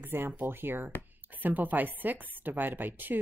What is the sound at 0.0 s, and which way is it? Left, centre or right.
A woman's voice, right.